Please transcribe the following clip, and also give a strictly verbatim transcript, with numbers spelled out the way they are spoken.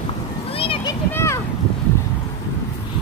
Selena, get your bell.